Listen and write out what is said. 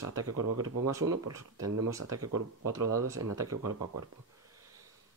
Ataque cuerpo a cuerpo más 1, pues tendremos ataque cuerpo 4 dados en ataque cuerpo a cuerpo.